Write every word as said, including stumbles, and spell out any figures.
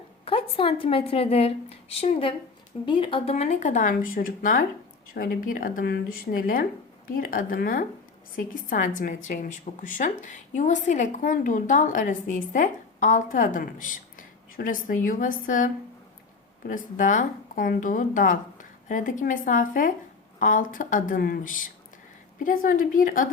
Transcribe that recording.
Kaç santimetredir? Şimdi bir adımı ne kadarmış çocuklar? Şöyle bir adımını düşünelim. Bir adımı sekiz santimetreymiş bu kuşun. Yuvası ile konduğu dal arası ise altı adımmış. Şurası yuvası, burası da konduğu dal. Aradaki mesafe altı adımmış. Biraz önce bir adım